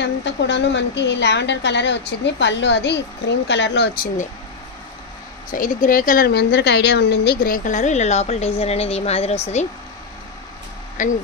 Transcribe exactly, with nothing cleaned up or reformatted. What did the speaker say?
అంతా కూడాను మనకి లావెండర్ కలరే వచ్చింది. పళ్ళు అది క్రీమ్ కలర్లో వచ్చింది. సో ఇది గ్రే కలర్, మీ అందరికి ఐడియా ఉండింది గ్రే కలర్. ఇలా లోపల డిజైన్ అనేది ఈ మాదిరి వస్తుంది. అండ్.